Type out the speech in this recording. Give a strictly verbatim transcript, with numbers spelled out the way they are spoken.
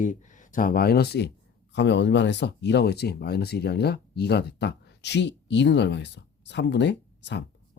자, 마이너스 일 가면 얼마나 했어? 이라고 했지? 마이너스 일이 아니라 이가 됐다. 지 이는 얼마 했어? 삼분의 삼.